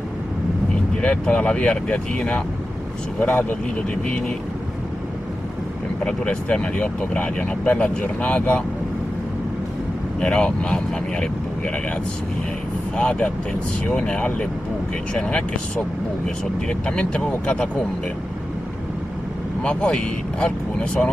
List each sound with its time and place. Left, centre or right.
1.0 s speech: left
6.0 s speech: centre
10.2 s speech: centre
12.9 s speech: centre
19.6 s speech: centre